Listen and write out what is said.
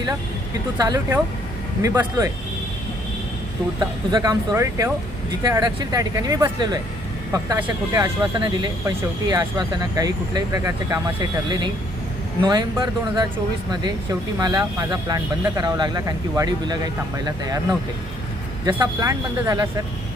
दिलं की तू चालू ठेव, मी बसलो आहे, तू तुझं काम सुरळीत ठेव, जिथे अडकशील त्या ठिकाणी मी बसलेलो आहे. फक्त असे खोटे आश्वासनं दिले, पण शेवटी या आश्वासनं काही कुठल्याही प्रकारचे कामाचे ठरले नाही. नोव्हेंबर 2024मध्ये शेवटी मला माझा प्लांट बंद करावा लागला, कारण की वाढीव बिलं काही थांबायला तयार नव्हते. जसा प्लांट बंद झाला सर.